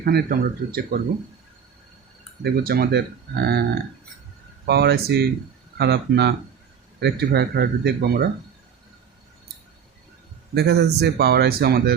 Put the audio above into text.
এখানে একটু আমরা একটু চেক করব, দেখবো যে আমাদের পাওয়ার আইসি খারাপ না রেকটিফায়ার খারাপ, দেখবো আমরা। দেখা যাচ্ছে যে পাওয়ার আইসি আমাদের।